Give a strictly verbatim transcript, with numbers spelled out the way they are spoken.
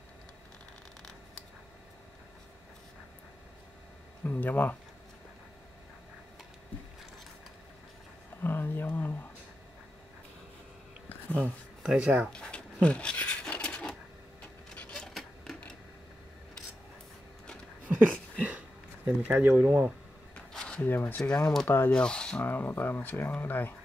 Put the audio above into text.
Ừ, giống không? À, giống. Ừ, thấy sao? Nhìn khá vui đúng không? Bây giờ mình sẽ gắn cái motor vô. À, motor mình sẽ gắn ở đây.